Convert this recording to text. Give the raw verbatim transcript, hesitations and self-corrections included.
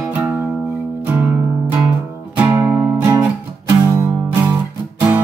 (no speech)